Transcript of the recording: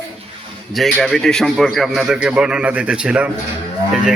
যেই গাভীটি সম্পর্কে আপনাদেরকে বর্ণনা দিতেছিলাম, এই যে।